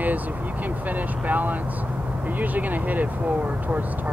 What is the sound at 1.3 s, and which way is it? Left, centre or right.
Speech, right.